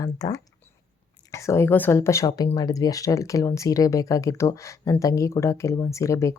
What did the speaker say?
ಅಂತ. ಸೊ ಈಗ ಸ್ವಲ್ಪ ಶಾಪಿಂಗ್ ಮಾಡಿದ್ವಿ ಅಷ್ಟೇ. ಕೆಲವೊಂದು ಸೀರೆ ಬೇಕಾಗಿತ್ತು, ನನ್ನ ತಂಗಿ ಕೂಡ ಕೆಲವೊಂದು ಸೀರೆ ಬೇಕು.